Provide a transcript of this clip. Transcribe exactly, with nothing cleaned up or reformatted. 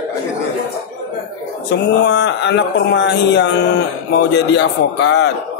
Semua anak Permahi yang mau jadi advokat.